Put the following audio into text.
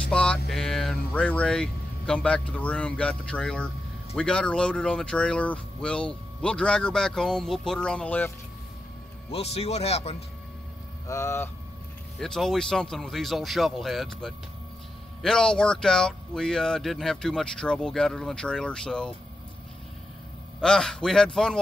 Spot, and Ray Ray come back to the room, got the trailer. We got her loaded on the trailer. We'll drag her back home. We'll put her on the lift. We'll see what happened. It's always something with these old shovelheads, but it all worked out. We didn't have too much trouble, got it on the trailer, so we had fun.